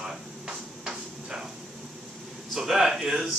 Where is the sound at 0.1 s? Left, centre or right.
Centre.